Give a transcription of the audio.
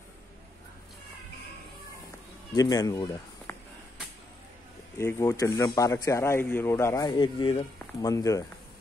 ये main road है, एक वो चिल्ड्रन पार्क से आ रहा है, एक ये रोड आ रहा है, एक ये इधर मंदिर है।